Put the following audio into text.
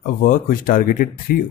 A work which targeted three